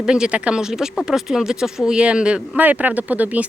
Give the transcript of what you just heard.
Będzie taka możliwość, po prostu ją wycofujemy. Małe prawdopodobieństwo.